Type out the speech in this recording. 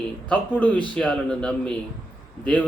తప్పుడు విషయాలను నమ్మి దేవుని.